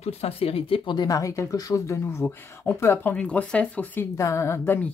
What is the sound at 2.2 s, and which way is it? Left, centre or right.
Speech, left.